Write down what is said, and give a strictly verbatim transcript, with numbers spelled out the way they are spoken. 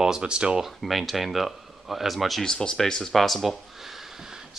Walls, but still maintain the as much useful space as possible.